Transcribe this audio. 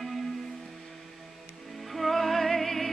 Christ.